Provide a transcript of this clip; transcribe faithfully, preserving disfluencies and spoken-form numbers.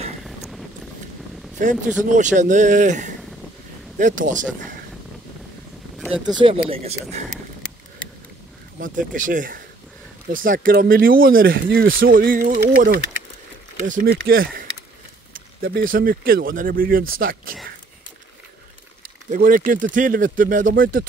femtusen år sedan, det är, det är ett tag sedan. Men det är inte så jävla länge sedan. Om man tänker sig, de snackar om miljoner ljusår, år och det är så mycket, det blir så mycket då när det blir rymdsnack. Det går räcker inte till, vet du, men de har inte.